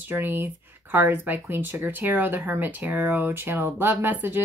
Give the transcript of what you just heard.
Journey cards by Queen Sugar Tarot, the Hermit Tarot, Channeled Love Messages.